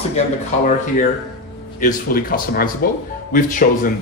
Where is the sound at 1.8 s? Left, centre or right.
Left.